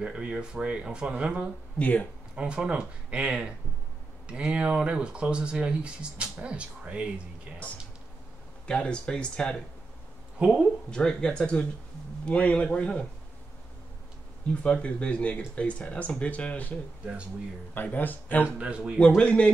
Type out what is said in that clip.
Very afraid. I'm from remember? Yeah. I'm from them. And damn, they was close as hell. He's that's crazy, gang. Got his face tatted. Who? Drake got tattooed Wayne like right here. You fuck this bitch nigga, get his face tatted. That's some bitch ass shit. That's weird. Like that's weird. What really made